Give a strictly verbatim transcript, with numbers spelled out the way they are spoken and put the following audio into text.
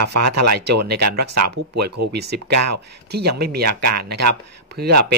ฟ้าทลายโจรในการรักษาผู้ป่วยโควิด สิบเก้า ที่ยังไม่มีอาการนะครับเพื่อเป็น